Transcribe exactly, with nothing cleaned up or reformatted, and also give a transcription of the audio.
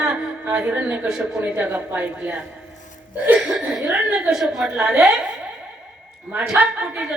हिरण्यकश्यपूने त्या गप्पा ऐकल्या. हिरण्यकश्यप म्हटला, अरे, माझ्याच पोटी.